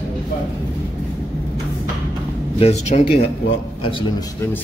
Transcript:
There's chunking. Well, actually, let me.